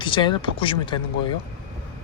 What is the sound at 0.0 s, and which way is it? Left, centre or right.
Speech, centre.